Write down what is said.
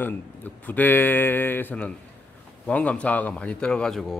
부대에서는 보안감사가 많이 떨어가지고.